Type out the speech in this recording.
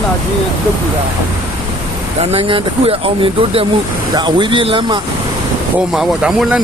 သာခြင်းရဲ့အလုပ်တွေကဒါနိုင်ငံတစ်ခုရဲ့အောင်မြင်တိုးတက်မှုဒါအဝေးပြေးလမ်းမပေါ်မှာပေါ့ဒါမှမဟုတ်လမ်း။